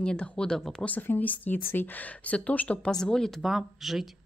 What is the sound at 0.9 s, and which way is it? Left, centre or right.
Speech, left.